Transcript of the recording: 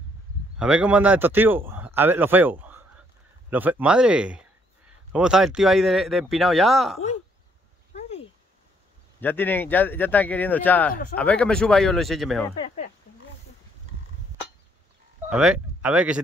A ver cómo andan estos tíos. A ver, lo feo. Lo feo. ¡Madre! ¿Cómo está el tío ahí de empinado ya? Uy, madre. Ya están queriendo echar. A ver que me suba ahí y os lo enseñe mejor. Espera, espera, espera. A ver que se